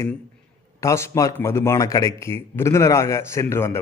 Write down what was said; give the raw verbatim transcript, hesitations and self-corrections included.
டாஸ்மாக் மதுபான கடைக்கு விருந்தினராக சென்று வந்தவர்.